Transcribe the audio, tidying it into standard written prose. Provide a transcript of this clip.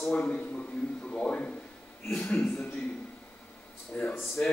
Svojim nekim motivima progovorim. Znači, sve.